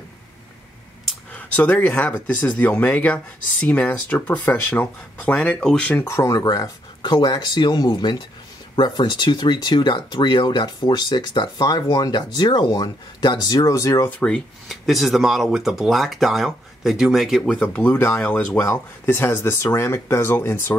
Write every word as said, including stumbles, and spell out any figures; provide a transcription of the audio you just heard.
So there you have it. This is the Omega Seamaster Professional Planet Ocean Chronograph Coaxial Movement, reference two three two dot three oh dot four six dot five one dot zero one dot zero zero three. This is the model with the black dial. They do make it with a blue dial as well. This has the ceramic bezel in